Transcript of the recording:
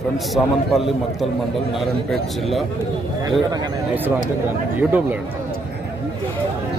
Friends, Samanpalli, Makthal mandal, Narayanpet జిల్లా. అవసరం అయితే యూట్యూబ్లో.